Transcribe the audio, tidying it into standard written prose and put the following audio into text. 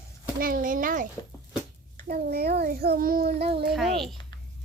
นั่งน้อยๆนั่งน้อยๆเฮามูนั่งน้อย ไข่